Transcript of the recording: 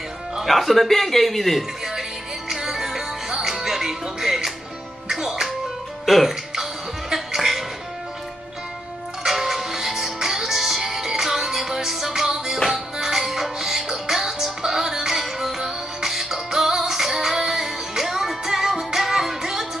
Y'all should have been gave me this. 별이 빛나는 밤. 문별이, 오케이. Come on. Ugh. 손끝이 시리더니 벌써 봄이 왔네. 꿈 같은 바람이 불어 곳곳에. 여느 때와는 다른 듯한.